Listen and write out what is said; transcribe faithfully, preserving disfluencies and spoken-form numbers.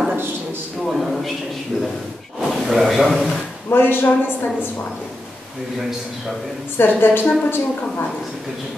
Nadal szczęśliwa. Było nadal szczęśliwe. Wyrażam Mojej żonie Stanisławie. Mojej żonie Stanisławie Serdeczne podziękowania. Serdeczne.